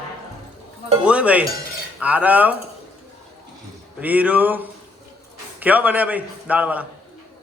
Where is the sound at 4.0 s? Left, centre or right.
Centre.